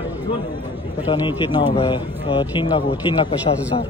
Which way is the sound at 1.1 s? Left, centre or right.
Centre.